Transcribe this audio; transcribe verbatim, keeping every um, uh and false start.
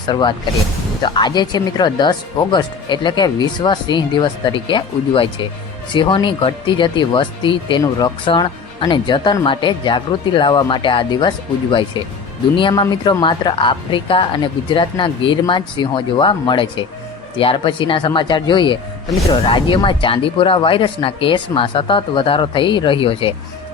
શરૂઆત કરીએ તો આજે છે મિત્રો દસ ઓગસ્ટ, એટલે કે વિશ્વ સિંહ દિવસ તરીકે ઉજવાય છે. સિંહોની ઘટતી જતી વસ્તી, તેનું રક્ષણ અને જતન માટે જાગૃતિ લાવવા માટે આ દિવસ ઉજવાય છે. દુનિયામાં મિત્રો માત્ર આફ્રિકા અને ગુજરાતના ગીરમાં જ સિંહો જોવા મળે છે. ત્યાર પછીના સમાચાર જોઈએ તો મિત્રો, રાજ્યમાં ચાંદીપુરા વાયરસના કેસમાં સતત વધારો થઈ રહ્યો છે.